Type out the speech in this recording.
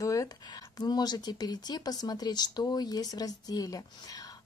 Вы можете перейти, посмотреть, что есть в разделе.